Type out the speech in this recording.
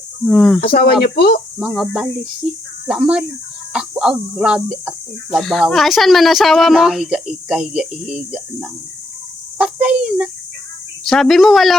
Asawa niyo po? Mga balisi. Lamad. Ako ang grabe ako trabaho. Asan man asawa mo? Nahiga, ikahiga, ihiga nang. Patay na. Sabi mo wala.